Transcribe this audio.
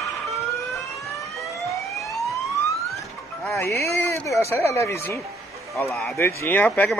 Aí, essa é levezinho. Olha lá, a doidinha, pega.